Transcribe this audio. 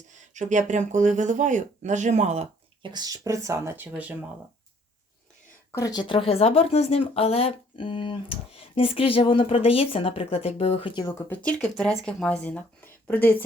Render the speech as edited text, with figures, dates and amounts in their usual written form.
Щоб я прям коли виливаю, нажимала, як з шприца наче вижимала. Коротше, трохи забарно з ним, але не скрізь же воно продається, наприклад, якби ви хотіли купити, тільки в турецьких магазинах. Продається.